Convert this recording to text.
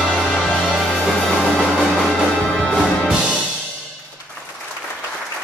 (no speech)